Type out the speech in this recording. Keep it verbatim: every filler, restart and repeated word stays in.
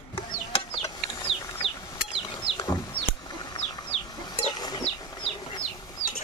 (no speech)